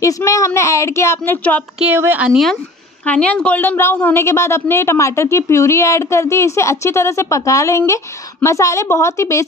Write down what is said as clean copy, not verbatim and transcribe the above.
इसमें हमने ऐड किया अपने चॉप किए हुए onions. Onions golden brown होने के बाद अपने टमाटर की प्यूरी ऐड कर दी। इसे अच्छी तरह से पका लेंगे। मसाले बहुत ही बेसिक।